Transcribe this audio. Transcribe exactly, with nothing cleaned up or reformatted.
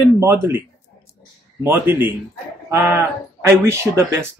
Modeling. Modeling, uh, I wish you the best.